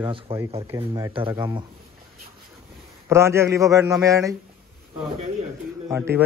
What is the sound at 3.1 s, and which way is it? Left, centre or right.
A man's voice, centre.